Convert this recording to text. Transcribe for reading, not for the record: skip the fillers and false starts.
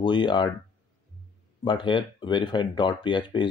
We are, but here verify.php is